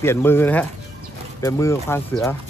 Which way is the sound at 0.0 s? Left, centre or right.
Centre.